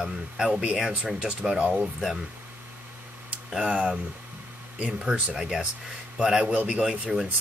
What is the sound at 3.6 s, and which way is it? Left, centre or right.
Speech, right.